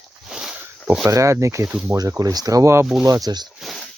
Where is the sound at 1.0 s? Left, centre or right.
Right.